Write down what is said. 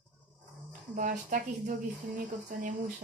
Bo aż takich długich filmików to nie muszę.